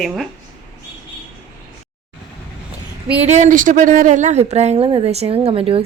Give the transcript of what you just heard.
Video കണ്ട് ഇഷ്ടപ്പെടുന്നവരെല്ലാം അഭിപ്രായങ്ങളും നിർദ്ദേശങ്ങളും കമൻറ്റ്.